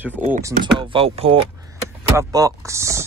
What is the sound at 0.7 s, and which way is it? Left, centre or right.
Speech, centre.